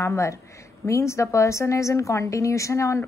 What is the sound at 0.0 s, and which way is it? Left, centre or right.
A woman's voice, left.